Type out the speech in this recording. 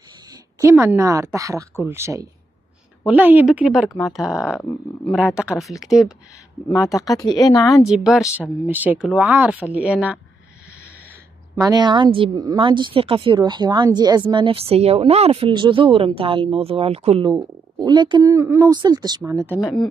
كيما النار تحرق كل شيء. والله بكري برك معناتها مرأة تقرأ في الكتاب معناتها قالت لي أنا عندي برشا مشاكل وعارفة اللي أنا معناها عندي ما عنديش ثقة في روحي وعندي أزمة نفسية ونعرف الجذور متاع الموضوع الكل، ولكن ما وصلتش معناتها.